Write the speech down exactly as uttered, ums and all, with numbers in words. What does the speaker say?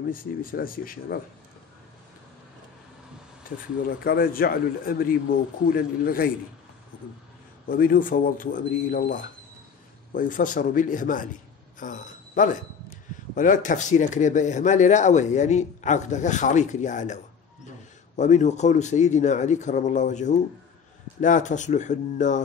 مثل بثلاث أشياء. تفويض قال جعل الأمر موكولا للغير، ومنه فوضت أمري إلى الله، ويفسر بالإهمال. آه بلى ولا تفسير كريب إهمال لا أوي، يعني عقدك خالي كريا لو. ومنه قول سيدنا علي كرم الله وجهه: لا تصلح الناس.